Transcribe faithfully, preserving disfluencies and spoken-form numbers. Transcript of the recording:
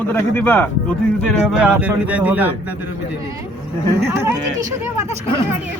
রেখে দিবা, অতিথিদের এভাবে আপ্যায়ন করতে হবে। আপনাদেরও বিদায় দিচ্ছি। আমরা এই যে টিস্যু দিয়ে বাতাস করতে পারি।